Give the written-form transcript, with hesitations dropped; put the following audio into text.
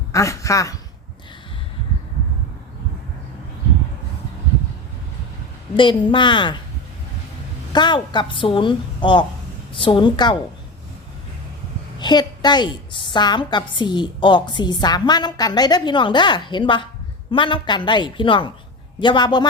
อ่ะค่ะ เด่นมา 9 กับ 0 ออก 09 เฮ็ดได้ 3 กับ 4 ออก 43 มานำกันได้เด้อพี่น้องเด้อ เห็นบ่ มานำกันได้พี่น้อง อย่าว่าบ่มา